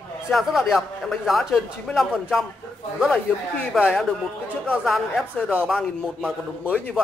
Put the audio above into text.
Xe rất là đẹp, em đánh giá trên 95%. Rất là hiếm khi về em được một cái chiếc gian FCR 3001 mà còn được mới như vậy.